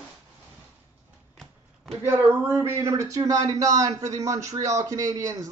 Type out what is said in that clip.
We've got a Ruby number to 299 for the Montreal Canadiens,